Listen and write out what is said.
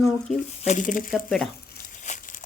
നോക്കി പരിഗണിക്കപ്പെടാം.